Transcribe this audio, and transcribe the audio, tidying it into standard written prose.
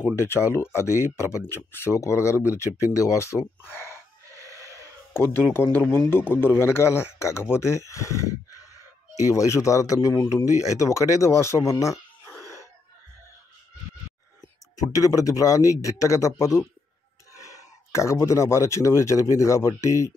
ఉంటే చాలు, అదే ప్రపంచం. శివకుమార్ గారు, మీరు చెప్పింది వాస్తవం. కొందరు ముందు, కొందరు వెనకాల. కాకపోతే ఈ వయసు తారతమ్యం ఉంటుంది. అయితే ఒకటైతే వాస్తవం అన్నా, పుట్టిన ప్రతి ప్రాణి గిట్టక తప్పదు. కాకపోతే నా భార్య చిన్న వయసు చనిపోయింది కాబట్టి.